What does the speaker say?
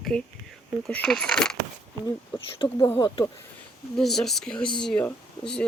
Ну-ка, що це? Ну, а що так багато незерських зір?